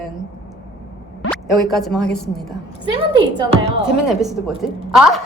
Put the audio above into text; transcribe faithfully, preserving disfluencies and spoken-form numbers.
여기까지만 하겠습니다. 세븐데이 있잖아요. 재밌는 에피소드 뭐지? 아!